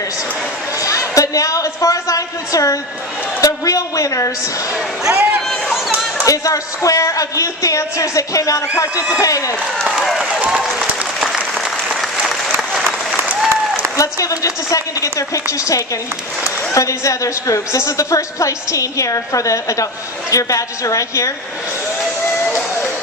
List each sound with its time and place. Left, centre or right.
0.7 s a sound: left
4.7 s speech: centre
6.2 s speech: left
10.5 s applause: centre
13.1 s applause: centre
13.9 s a woman's voice: left